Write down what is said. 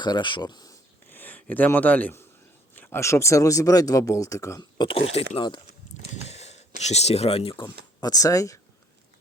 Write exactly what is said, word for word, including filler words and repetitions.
Хорошо. Йдемо далі. А щоб це розібрати, два болтика. Открутити треба шестигранником. Оцей.